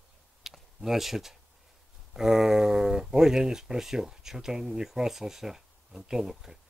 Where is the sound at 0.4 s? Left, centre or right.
Centre.